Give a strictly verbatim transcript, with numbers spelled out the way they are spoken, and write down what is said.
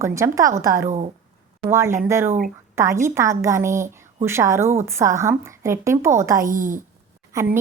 కొంచెం తాగుతారు. వాళ్ళందరూ తాగి తాగ్గానే హుషారు, ఉత్సాహం రెట్టింపు అవుతాయి. అన్ని.